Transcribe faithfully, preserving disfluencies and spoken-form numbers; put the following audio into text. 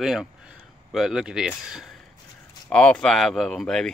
Them. But look at this. All five of them, baby.